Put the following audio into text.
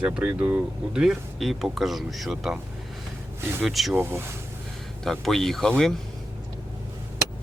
Я прийду у двір і покажу, що там і до чого. Так, поїхали.